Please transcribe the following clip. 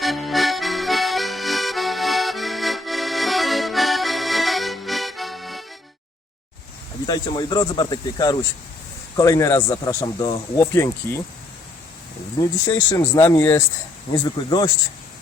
Witajcie moi drodzy, Bartek Piekaruś. Kolejny raz zapraszam do Łopienki. W dniu dzisiejszym z nami jest niezwykły gość.